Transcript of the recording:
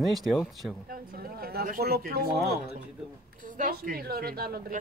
Ia uite ce acolo. Acolo plouă. Dau și mie Loredana.